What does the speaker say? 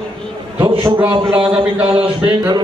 দর্শকরা আপনারা আগামীকাল আসবেন।